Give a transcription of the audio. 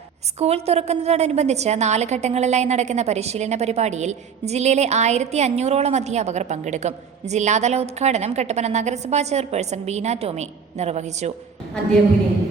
School തുറക്കുന്നതോടനുബന്ധിച്ച് നാല് ഘട്ടങ്ങളിലായി നടക്കുന്ന പരിശീലന പരിപാടിയിൽ ജില്ലയിലെ 1500-ഓളം അധ്യാപകർ പങ്കെടുക്കും. ജില്ലാതല ഉദ്ഘാടനം കട്ടപ്പന നഗരസഭാ ചെയർപേഴ്സൺ ബീന ടോമി നിർവഹിച്ചു. അധ്യാപകരെ.